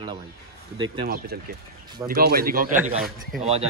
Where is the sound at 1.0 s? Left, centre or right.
Right.